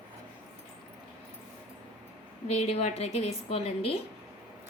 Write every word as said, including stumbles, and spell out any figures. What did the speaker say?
వేడి వాటర్ అయితే వేసుకోవాలండి.